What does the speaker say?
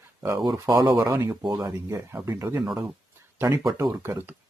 ஒரு ஃபாலோவரா நீங்க போகாதீங்க அப்படின்றது என்னோட தனிப்பட்ட ஒரு கருத்து.